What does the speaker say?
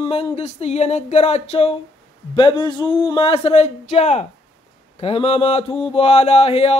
መንግስት እየነገራቸው በብዙ ማስረጃ ከሕማማቱ በኋላ ሕያው።